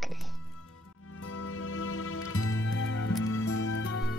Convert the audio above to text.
Okay.